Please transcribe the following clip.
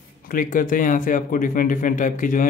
Click करते हैं यहाँ से आपको different different type की जो है।